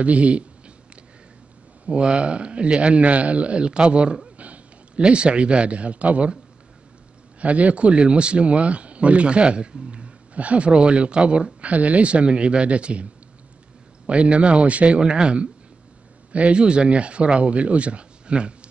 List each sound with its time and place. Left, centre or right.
0.0 s a man's voice: right
1.9 s a man's voice: right
7.3 s a man's voice: right
15.0 s a man's voice: right